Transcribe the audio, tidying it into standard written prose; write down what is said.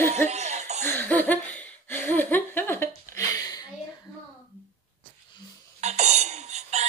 Ayos mo.